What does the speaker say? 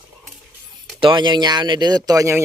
ต่อยาวๆ หน่อยเด้อ ต่อย